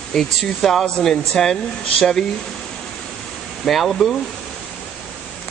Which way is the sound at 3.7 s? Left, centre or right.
Centre.